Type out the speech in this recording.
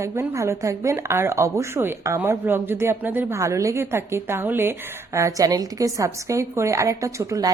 থাকবেন, ভালো থাকবেন। আর অবশ্যই আমার ব্লগ যদি আপনাদের ভালো লেগে থাকে তাহলে চ্যানেলটিকে সাবস্ক্রাইব করে আর একটা ছোট লাইক।